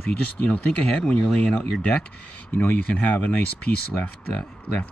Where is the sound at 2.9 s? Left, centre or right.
Left.